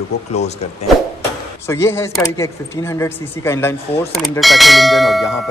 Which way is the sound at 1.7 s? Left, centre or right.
Centre.